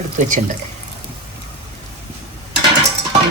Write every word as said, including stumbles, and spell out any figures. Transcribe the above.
എടുത്ത് വെച്ചിട്ടുണ്ട്.